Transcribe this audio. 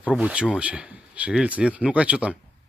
Пробует, что вообще? Шевелится, нет? Ну-ка, что там?